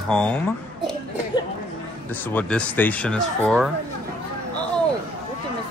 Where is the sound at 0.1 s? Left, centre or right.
Centre.